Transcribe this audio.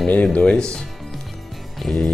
Meio, 2. E